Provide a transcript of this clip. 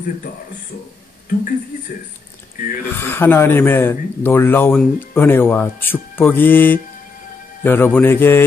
De Tarso, ¿tú qué dices? 하나님의 놀라운 은혜와 축복이 여러분에게.